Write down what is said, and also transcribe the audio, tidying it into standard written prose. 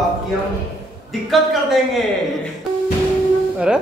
आपकी हम दिक्कत कर देंगे। अरे।